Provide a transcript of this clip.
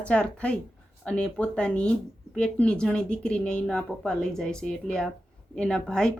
લાચાર થઈ અને પોતાની પેટની જણી દીકરીને એના પપ્પા લઈ જાય છે. એટલે આ એના ભાઈ.